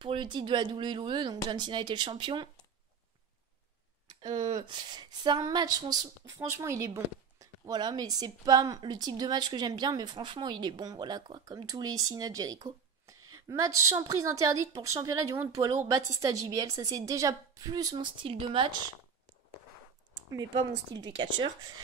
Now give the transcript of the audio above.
Pour le titre de la WWE, donc John Cena était le champion. C'est un match, franchement, il est bon. Voilà, mais c'est pas le type de match que j'aime bien, mais franchement, il est bon, voilà quoi. Comme tous les Cena Jericho. Match sans prise interdite pour le championnat du monde poids lourd, Batista JBL. Ça, c'est déjà plus mon style de match, mais pas mon style de catcheur.